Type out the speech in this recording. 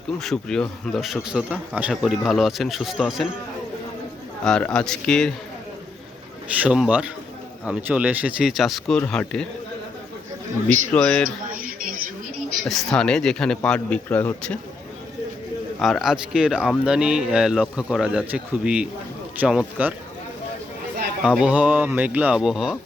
সুপ্রিয় দর্শক শ্রোতা, আশা করি ভালো আছেন, সুস্থ আছেন। আর আজকের সোমবার আমি চলে এসেছি চাঁচকৈড় হাটে বিক্রয়ের স্থানে, যেখানে পাট বিক্রয় হচ্ছে। আর আজকের আমদানি লক্ষ্য করা যাচ্ছে খুবই চমৎকার। আবহাওয়া মেঘলা আবহাওয়া।